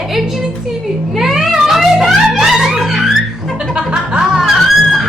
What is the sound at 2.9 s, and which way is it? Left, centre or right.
Music, centre.